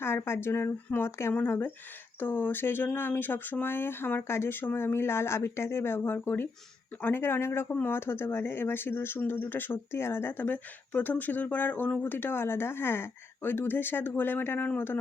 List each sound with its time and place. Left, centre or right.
0.0 s a woman's voice: left
7.7 s speech: centre
7.9 s speech: left